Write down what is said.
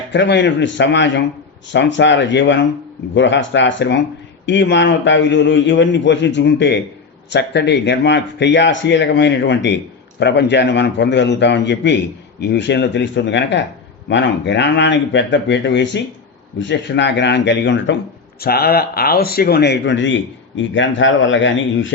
సక్రమైనటువంటి సమాజం, సంసార జీవనం, గృహస్థాశ్రమం, ఈ మానవతా విలువలు ఇవన్నీ పోషించుకుంటే చక్కటి క్రియాశీలకమైనటువంటి ప్రపంచాన్ని మనం పొందగలుగుతామని చెప్పి ఈ విషయంలో తెలుస్తుంది. కనుక మనం జ్ఞానానికి పెద్ద పీట వేసి విచక్షణా జ్ఞానం కలిగి ఉండటం చాలా ఆవశ్యకమైనటువంటిది ఈ గ్రంథాల వల్ల కానీ ఈ విషయం.